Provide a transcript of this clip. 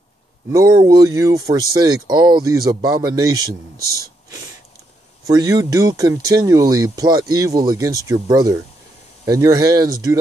Nor will you forsake all these abominations. For you do continually plot evil against your brother, and your hands do